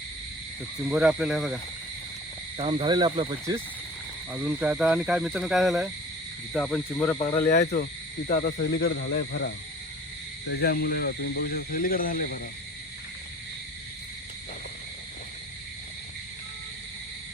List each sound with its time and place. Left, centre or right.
0.9 s speech: centre
2.6 s speech: centre
7.4 s speech: left